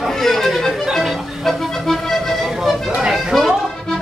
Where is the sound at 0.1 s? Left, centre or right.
Centre.